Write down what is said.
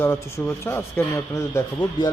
জানাচ্ছি শুভেচ্ছা। আজকে আমি আপনাদের দেখাবো।